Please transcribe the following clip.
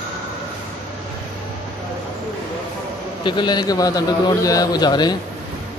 Ticket लेने के बाद अंडरग्राउंड जो है वो जा रहे हैं।